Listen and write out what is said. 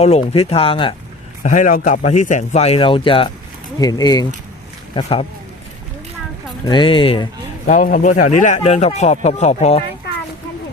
หลงทิศทางอ่ะ ให้เรากลับมาที่แสงไฟเราจะเห็นเอง นะครับ นี่เราสำรวจแถวนี้แหละ เดินขอบขอบขอบขอบพอ การฉันเห็น